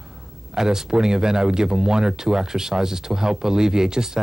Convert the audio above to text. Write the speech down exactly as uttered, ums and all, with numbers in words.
At a sporting event, I would give them one or two exercises to help alleviate just that.